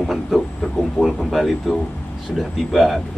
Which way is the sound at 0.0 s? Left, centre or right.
Centre.